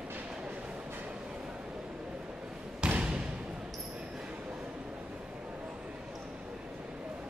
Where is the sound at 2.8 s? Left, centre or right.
Right.